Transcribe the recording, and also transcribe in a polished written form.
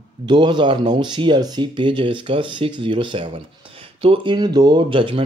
2009 CLC page है इसका 607। तो इन दो जजमेंट।